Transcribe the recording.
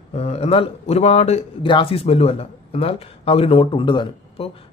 എന്നാൽ ഒരുപാട് ഗ്രാസി സ്മെല്ലും അല്ല, എന്നാൽ ആ ഒരു നോട്ടുണ്ട് താനും. അപ്പോൾ